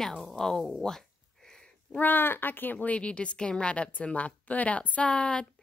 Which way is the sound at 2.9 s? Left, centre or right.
Left.